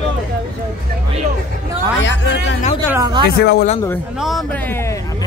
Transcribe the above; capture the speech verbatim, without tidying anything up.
Allá los astronautas lo agarran. Ese va volando, ve. No, hombre.